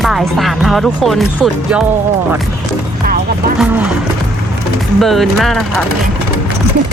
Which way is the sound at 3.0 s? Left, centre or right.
Right.